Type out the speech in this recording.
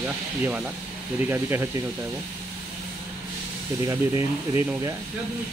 ये वाला, ये देखिए अभी कैसा चेंज होता है वो। ये देखिए अभी रेन हो गया।